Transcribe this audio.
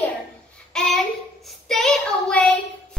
And stay away.